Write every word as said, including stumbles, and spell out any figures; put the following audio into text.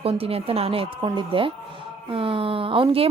ಎತ್ಕೊತೀನಿ ಅಂತ ನಾನೇ ಎತ್ಕೊಂಡಿದ್ದೆ. ಅವನಿಗೆ.